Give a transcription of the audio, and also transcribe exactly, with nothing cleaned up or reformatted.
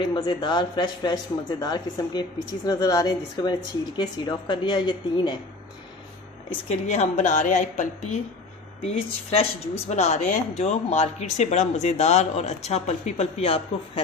मज़ेदार fresh fresh मज़ेदार किस्म के पीचीज़ नज़र आ रहे हैं, जिसको मैंने छील के सीड ऑफ कर लिया। ये तीन है। इसके लिए हम बना रहे हैं एक pulpy peach fresh juice बना रहे हैं, जो मार्केट से बड़ा मज़ेदार और अच्छा पल्पी पल्पी आपको।